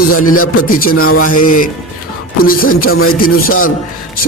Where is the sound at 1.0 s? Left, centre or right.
Left.